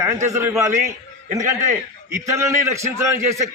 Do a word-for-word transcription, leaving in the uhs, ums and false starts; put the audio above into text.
Sanitiser ఇవ్వాలి. ఎందుకంటే ఇతరులని రక్షించడానికి చేసే.